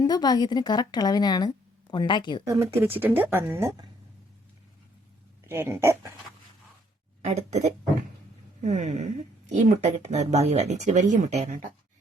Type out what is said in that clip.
എന്തോ ഭാഗ്യത്തിന് കറക്റ്റ് അളവിനാണ് ഉണ്ടാക്കിയത്. അമർത്തി വെച്ചിട്ടുണ്ട്. 1, 2. അടുത്തത് ഈ മുട്ട കിട്ടുന്ന ഭാഗ്യമാണ്. ഇച്ചിരി വലിയ മുട്ടയാണ് കേട്ടോ.